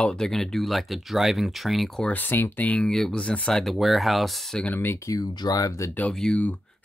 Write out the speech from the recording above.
They're going to do like the driving training course. Same thing, it was inside the warehouse. They're going to make you drive the W.